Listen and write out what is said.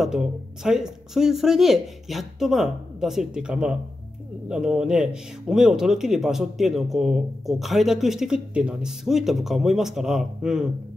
と、それで、やっとまあ出せるっていうか、まあ、思いを届ける場所っていうのをこう開拓していくっていうのはね、すごいと僕は思いますから、うん。